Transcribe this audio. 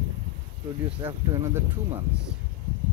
Produce up to another 2 months.